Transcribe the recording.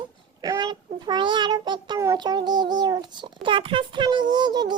আমার ভয়ে আরো পেটটা মোচড় দিয়ে দিয়ে উঠছে। যথাস্থানে গিয়ে যদি